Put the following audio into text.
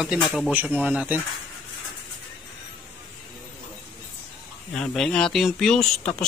Natin, ma-troubleshoot muna natin. Yan, balik natin yung fuse, tapos.